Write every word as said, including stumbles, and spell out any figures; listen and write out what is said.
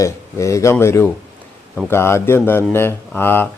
വേഗം വരൂ. നമുക്ക് ആദ്യം തന്നെ ആ.